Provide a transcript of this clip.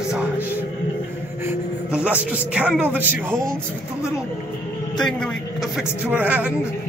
Visage. The lustrous candle that she holds with the little thing that we affix to her hand.